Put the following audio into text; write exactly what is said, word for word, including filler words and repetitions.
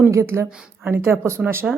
घेतलं आणि त्यापासून अशा.